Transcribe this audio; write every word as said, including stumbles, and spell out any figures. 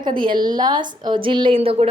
ಎಲ್ಲ ಜಿಲ್ಲೆಯಿಂದ ಕೂಡ.